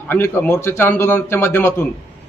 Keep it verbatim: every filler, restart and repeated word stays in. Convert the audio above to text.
आम्ही मोर्चाच्या आंदोलनाच्या माध्यमातून.